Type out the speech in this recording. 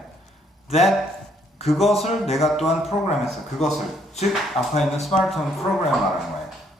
That 그것을 내가 또한 프로그램했어. 그것을, 즉 앞에 있는 스마트폰 프로그램 말하는 거예요.